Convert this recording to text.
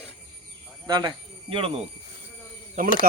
ഇതാണ്ടേ ഇങ്ങോട്ട് നോക്ക്. നമ്മൾ.